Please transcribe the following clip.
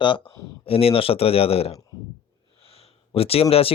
എന്നീ നക്ഷത്ര ജാതകരാണ്. വൃശ്ചികം രാശി.